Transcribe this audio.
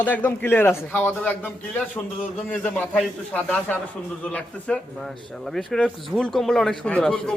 একদম ক্লিয়ার আছে। খাওয়া দাওয়া একদম ক্লিয়ার, সৌন্দর্য জন্য যে মাথায় একটু সাদা আছে, আরো সৌন্দর্য লাগতেছে। মাশাআল্লাহ, বিশেষ করে ঝুল কম্বল অনেক সুন্দর আছে।